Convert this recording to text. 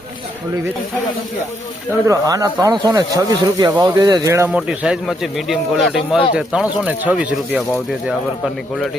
ઓલી તો મિત્રો, આના 326 રૂપિયા ભાવ થયો છે. ઝીણા મોટી સાઈઝમાં છે, મીડિયમ ક્વોલિટી માલ છે. 326 રૂપિયા ભાવ થયો છે. આ પ્રકારની ક્વોલિટી.